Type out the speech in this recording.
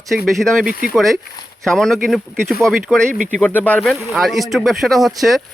বেশি দামে বিক্রি করে সামান্য কিছু প্রফিট করেই বিক্রি করতে পারবেন। আর স্টক ব্যবসাটা হচ্ছে